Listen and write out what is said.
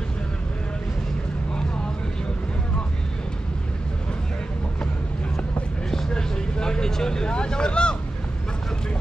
Geçer.